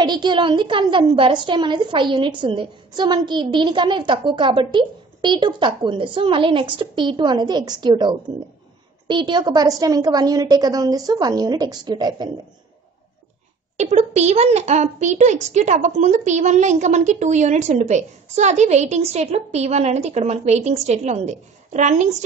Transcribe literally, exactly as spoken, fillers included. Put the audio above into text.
Ready క్యూలో ఉంది కానీ దాని బరస్ట్ టైం అనేది ఫైవ్ యూనిట్స్ ఉంది. సో మనకి దీనికన్నా ఇది తక్కువ కాబట్టి పీ టూకి తక్కువ ఉంది. సో మళ్ళీ next P two అనేది ఎగ్జిక్యూట్ అవుతుంది. పీ టూ యొక్క బరస్ట్ టైం ఇంకా వన్ యూనిటే కదా ఉంది. So one unit execute అయిపోయింది. ఇప్పుడు P one P two execute అవ్వకముందు P వన్లో ఇంకా మనకి టూ యూనిట్స్ ఉండిపోయాయి. సో అది వెయిటింగ్ స్టేట్లో పీ వన్ అనేది ఇక్కడ మనకి వెయిటింగ్ స్టేట్లో ఉంది. రన్నింగ్.